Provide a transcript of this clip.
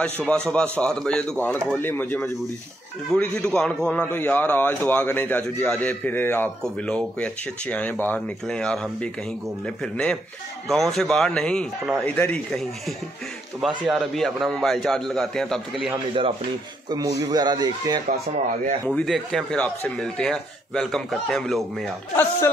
आज सुबह सुबह 7 बजे दुकान खोल ली, मुझे मजबूरी थी दुकान खोलना। तो यार आज दुआ करें चाचू जी आ जाए, फिर आपको व्लॉग कोई अच्छे अच्छे आए, बाहर निकलें यार, हम भी कहीं घूमने फिरने, गांव से बाहर नहीं, अपना इधर ही कहीं। तो बस यार अभी अपना मोबाइल चार्ज लगाते हैं, तब तक के लिए हम इधर अपनी कोई मूवी वगैरह देखते हैं। कासम आ गया, मूवी देखते हैं, फिर आपसे मिलते हैं, welcome करते हैं व्लॉग में यार।